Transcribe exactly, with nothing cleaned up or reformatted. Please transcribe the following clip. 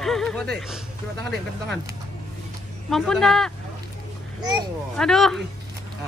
Buat deh. Coba tangan deh, angkat tangan. Mampu enggak? Oh. Aduh.